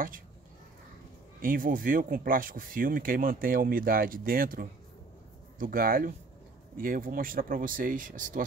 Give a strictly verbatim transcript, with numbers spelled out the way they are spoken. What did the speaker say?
Envolveu com plástico filme, que aí mantém a umidade dentro do galho. E aí eu vou mostrar para vocês a situação.